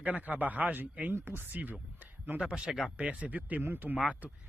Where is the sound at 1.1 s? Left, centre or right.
Right.